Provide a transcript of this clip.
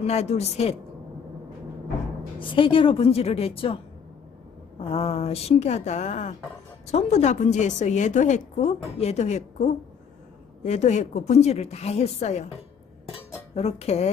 하나, 둘, 셋. 세 개로 분지를 했죠. 아, 신기하다. 전부 다 분지했어요. 얘도 했고, 얘도 했고, 얘도 했고, 분지를 다 했어요. 이렇게.